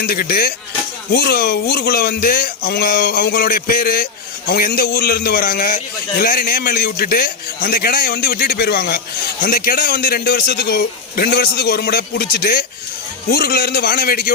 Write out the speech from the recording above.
சேர்ந்துக்கிட்டு ஊருக்குள்ளே வந்து அவங்களுடைய பேர், அவங்க எந்த ஊர்ல இருந்து வராங்க, எல்லாரையும் நேம் எழுதி விட்டுட்டு அந்த கெடாயை வந்து விட்டுட்டு போயிடுவாங்க. அந்த கெடா வந்து 2 வருஷத்துக்கு ஒரு முறை பிடிச்சிட்டு ஊருக்குள்ளே இருந்து வான வேடிக்கை.